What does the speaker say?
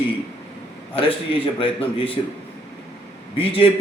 Arrest చేసే ప్రయత్నం చేసిర్రు. బీజేపీ.